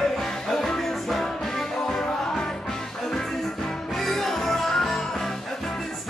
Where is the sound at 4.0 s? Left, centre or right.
Centre.